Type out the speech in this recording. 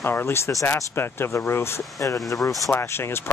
or at least this aspect of the roof and the roof flashing, is